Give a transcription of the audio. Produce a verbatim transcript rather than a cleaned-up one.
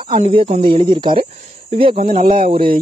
And Vivek வந்து எழுதியிருக்காரு. விவேக் வந்து நல்ல ஒரு